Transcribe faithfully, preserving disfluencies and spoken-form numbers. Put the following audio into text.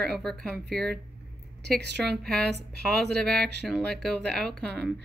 Overcome fear. Take strong past positive action. Let go of the outcome.